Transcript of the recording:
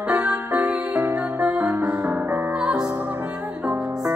E a te ingannar, pastorello.